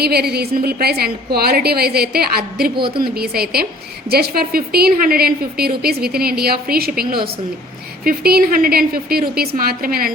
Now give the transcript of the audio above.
Very reasonable price and quality wise అయితే అద్రిపోతుంది piece అయితే. Just for ₹1550, within India free షిప్పింగ్లో వస్తుంది. ₹1550 మాత్రమేనండి.